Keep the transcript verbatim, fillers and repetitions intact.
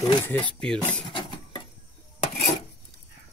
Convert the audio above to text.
Dois respiros.